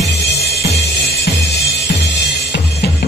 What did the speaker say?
(no speech)